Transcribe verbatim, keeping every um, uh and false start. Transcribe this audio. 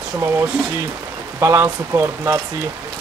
Wytrzymałości, balansu, koordynacji.